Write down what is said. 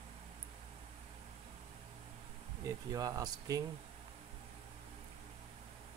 If you are asking.